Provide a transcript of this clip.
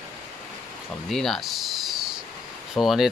Sardinas. So, ano.